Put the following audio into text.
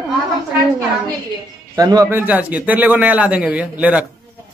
तनु अपने चार्ज किए, तेरे लिए को नया ला देंगे भैया, ले रख।